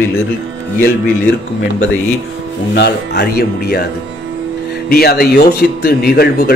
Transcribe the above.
இயல்பில் இருக்கும் என்பதை உன்னால் அறிய முடியாது. நீ அதை யோசித்து நிகழ்வுகள்.